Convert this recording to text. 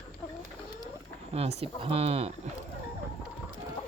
55.